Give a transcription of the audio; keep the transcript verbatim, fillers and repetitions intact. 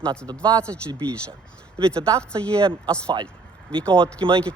п'ятнадцять до двадцяти чи більше. Дивіться, дах — це є асфальт, в якого такі маленькі.